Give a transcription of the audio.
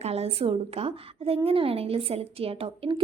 Colours കൊടുക്കുക. അതെങ്ങനെ വേണമെങ്കിലും സെലക്ട് ചെയ്യാം കേട്ടോ. എനിക്ക്.